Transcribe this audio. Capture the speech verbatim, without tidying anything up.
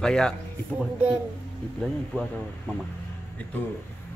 Kayak ibu, Sinden. Ibu bilangnya ibu atau mama? Ibu.